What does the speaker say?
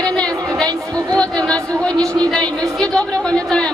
Перенести День свободи на сьогоднішній день. Ми всі добре пам'ятаємо.